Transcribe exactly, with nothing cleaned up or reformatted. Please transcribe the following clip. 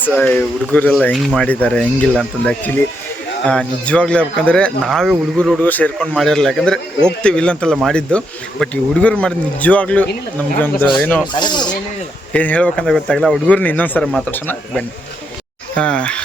ಹುಡುಗರೆಲ್ಲ ಹೆಂಗೆ ಮಾಡಿದ್ದಾರೆ, ಹೆಂಗಿಲ್ಲ ಅಂತಂದು. ಆ್ಯಕ್ಚುಲಿ ನಿಜವಾಗ್ಲೂ ಹೇಳ್ಬೇಕಂದ್ರೆ ನಾವೇ ಹುಡುಗರು ಹುಡುಗರು ಸೇರ್ಕೊಂಡು ಮಾಡಿರಲ್ಲ. ಯಾಕಂದರೆ ಹೋಗ್ತೀವಿ ಇಲ್ಲ ಅಂತೆಲ್ಲ ಮಾಡಿದ್ದು. ಬಟ್ ಈ ಹುಡುಗರು ಮಾಡಿದ ನಿಜವಾಗ್ಲೂ ನಮಗೆ ಒಂದು ಏನೋ ಏನು ಹೇಳ್ಬೇಕಂದ್ರೆ ಗೊತ್ತಾಗಲ್ಲ. ಹುಡುಗರ್ನ ಇನ್ನೊಂದು ಸಲ ಮಾತಾಡ್ಸೋಣ ಬನ್ನಿ. ಹಾಂ.